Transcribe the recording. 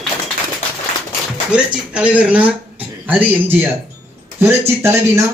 புரட்சி தலைவர்னா அது எம்ஜிஆர், புரட்சி தலைவினா.